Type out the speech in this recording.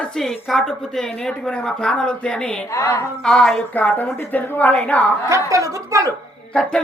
కాటుపుతే నేటికి మా ప్రాణాలు వస్తాయని ఆ యొక్క అటువంటి తెలుగు వాళ్ళైనా కట్టెలు గుత్పలు. కట్టెలు.